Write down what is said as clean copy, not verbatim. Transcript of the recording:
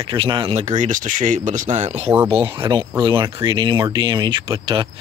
Tractor's not in the greatest of shape, but it's not horrible. I don't really want to create any more damage, but